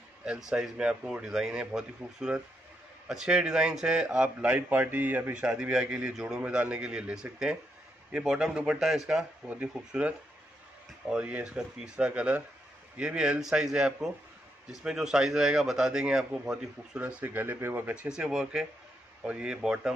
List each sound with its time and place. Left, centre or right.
0.5 s a man's voice: centre
5.3 s a man's voice: centre
9.5 s a man's voice: centre
17.3 s speech: right
18.0 s a man's voice: centre